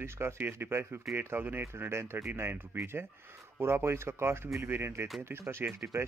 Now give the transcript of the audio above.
इसका CSD price 58,839 rupees है। और आप अगर इसका cast wheel variant लेते हैं तो इसका CSD price